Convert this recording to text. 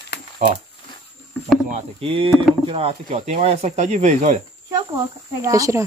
Ó. Mais um ato aqui. Vamos tirar a ata aqui, ó. Tem mais essa que tá de vez, olha. Deixa eu colocar, pegar. Deixa eu tirar.